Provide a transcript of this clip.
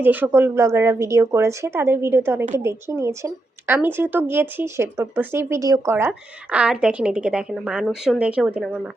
যে সকল ব্লগাররা ভিডিও করেছে তাদের ভিডিওতে অনেকে দেখিয়ে নিয়েছেন। আমি যেহেতু গিয়েছি সে পারপাসেই ভিডিও করা। আর দেখেন এদিকে দেখেন মানুষজন দেখে ওই দিন আমার।